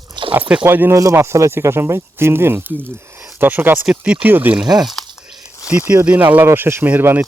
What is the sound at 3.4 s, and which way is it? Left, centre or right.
Speech, right.